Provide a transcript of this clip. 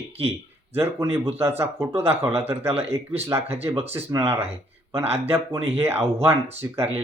की जर कोणी भूताचा फोटो दाखवला तर त्याला 21 लाखाचे बक्षीस मिळणार आहे. पण अद्याप कोणी हे आव्हान स्वीकारलेले.